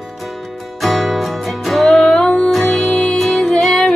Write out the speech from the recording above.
And holy there.